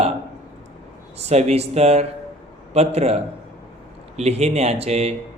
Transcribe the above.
सविस्तर पत्र लिहिण्याचे.